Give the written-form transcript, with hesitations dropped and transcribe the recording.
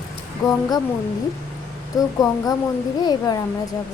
গঙ্গা মন্দির। তো গঙ্গা মন্দিরে এবার আমরা যাব।